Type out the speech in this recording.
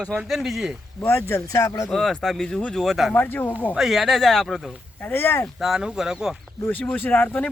શાંતિ ને બીજી? બસ જલસા આપડે તો. બસ, તાર બીજું શું જુઓ તાર? તમારે જેવું હોકો. બસ હેડે જાય આપડે તો. અરે જાય. તાન શું કરે કો? ડોશી બોશી રાડ તો નહીં.